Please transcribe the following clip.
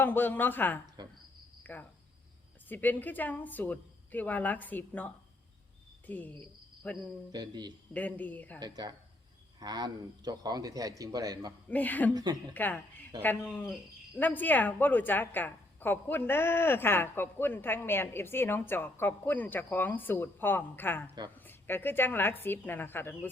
องเบิ่งเนาะค่ะ ครับ ก็สิเป็นคือจังสูตรที่ว่าหลักสิบเนาะที่เพิ่น เดินดี เดินดีค่ะ แต่ก็หาเจ้าของที่แท้จริงบ่ได้บ่ แม่นค่ะ ครับ คันน้ำเชี่ยบ่รู้จักกะขอบคุณเด้อค่ะ ขอบคุณทั้งแมน FC น้องจอกขอบคุณเจ้าของสูตรพร้อมค่ะ ครับ ก็คือจังหลักสิบนั่นล่ะค่ะท่านผู้